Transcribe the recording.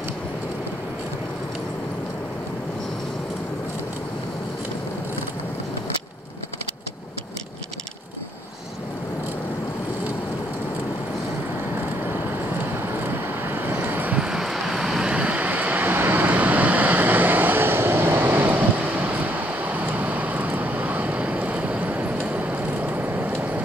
(no speech)